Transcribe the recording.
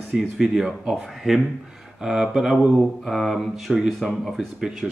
Scenes video of him, but I will show you some of his pictures.